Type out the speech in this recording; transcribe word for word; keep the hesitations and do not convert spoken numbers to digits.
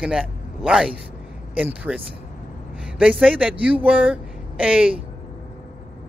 At life in prison. They say that you were a